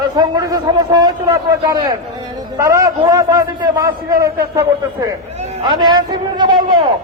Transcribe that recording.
সংগঠিত সমস্যা হয়েছিল, আপনারা জানেন। তারা ঘোড়া পানিতে মাছ শিকারের চেষ্টা করতেছে। আমি এনসিপিকে বলবো,